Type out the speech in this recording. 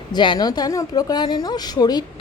যেন তেন প্রকারেণ শরীর।